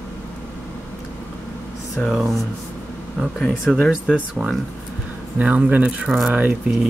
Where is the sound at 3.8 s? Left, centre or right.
Centre.